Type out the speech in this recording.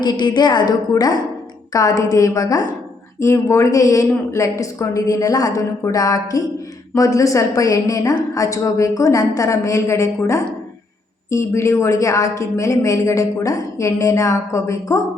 ಇಟ್ಟಿದ್ದೆ, ಅದು ಕೂಡ ಕಾದಿದೆ. ಇವಾಗ ಈ ಹೋಳಿಗೆ ಏನು ಲಟ್ಟಿಸ್ಕೊಂಡಿದ್ದೀನಲ್ಲ ಅದನ್ನು ಕೂಡ ಹಾಕಿ ಮೊದಲು ಸ್ವಲ್ಪ ಎಣ್ಣೆನ ಹಚ್ಕೋಬೇಕು. ನಂತರ ಮೇಲ್ಗಡೆ ಕೂಡ ಈ ಬಿಳಿ ಹೋಳಿಗೆ ಹಾಕಿದ ಮೇಲೆ ಮೇಲ್ಗಡೆ ಕೂಡ ಎಣ್ಣೆನ ಹಾಕ್ಕೋಬೇಕು.